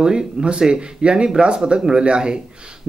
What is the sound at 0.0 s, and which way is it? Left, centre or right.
Speech, centre.